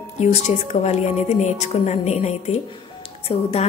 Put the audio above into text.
Use చేసుకోవాలి అనేది నేర్చుకున్నాను నేనైతే. సో.